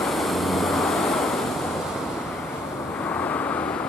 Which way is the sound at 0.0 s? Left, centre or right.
Centre.